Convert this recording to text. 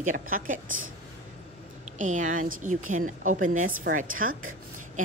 You get a pocket, and you can open this for a tuck.